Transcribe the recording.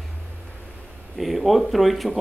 Otro hecho